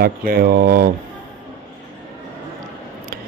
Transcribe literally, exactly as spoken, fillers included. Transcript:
Dakle, o.